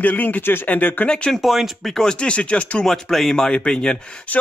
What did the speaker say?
The linkages and the connection points, because this is just too much play in my opinion. So